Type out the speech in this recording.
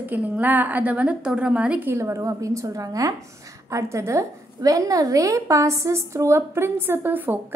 இருக்கு இல்லைங்களா, அதை வந்து தொடுற மாதிரி கீழே வரும் அப்படின்னு சொல்கிறாங்க. அடுத்தது, when a ray passes through a principal focus.